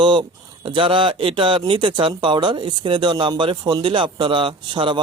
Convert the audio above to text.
তো যারা এটা নিতে চান পাউডার, স্ক্রিনে দেওয়া নাম্বারে ফোন দিলে আপনারা সারা